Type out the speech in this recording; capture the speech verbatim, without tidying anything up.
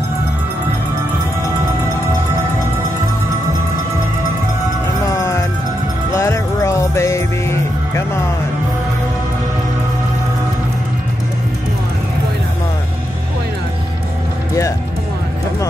Come on. Let it roll, baby. Come on. Come on. Coin us. Come on. Coin us. Yeah. Come on. Come on.